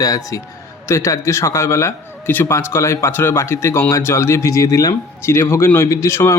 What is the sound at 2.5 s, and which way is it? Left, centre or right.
A man's voice, left.